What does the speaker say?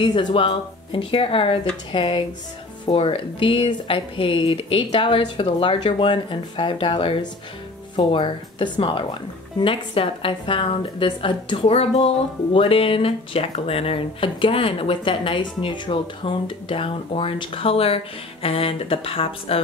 These as well. And here are the tags for these. I paid $8 for the larger one and $5 for the smaller one. Next up, I found this adorable wooden jack-o'-lantern. Again, with that nice neutral toned down orange color and the pops of